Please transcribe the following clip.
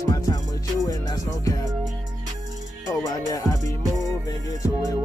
My time with you and that's no cap. Around yeah, I be moving, get to it.